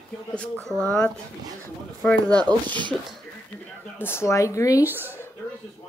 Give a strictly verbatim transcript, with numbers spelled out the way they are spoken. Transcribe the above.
This cloth for the, oh shoot, the slide grease.